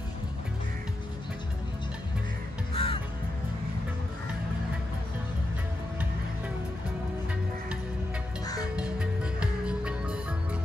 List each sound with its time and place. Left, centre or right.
2.7 s crow: centre
8.7 s music: centre